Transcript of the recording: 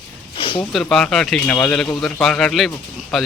কবুতরের পাখা কাটা ঠিক না, বাজারে কবুতরের পাখা কাটলেই বাজি।